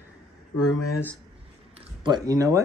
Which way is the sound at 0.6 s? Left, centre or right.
Left.